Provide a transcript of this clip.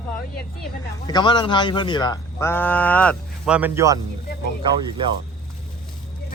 บอก FC มันน่ะว่า ก็มานั่งทายเพิ่นนี่ล่ะปาดว่ามันย้อนหมองเก่าอีกแล้ว